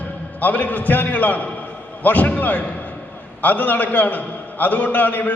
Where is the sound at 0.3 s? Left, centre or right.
Left.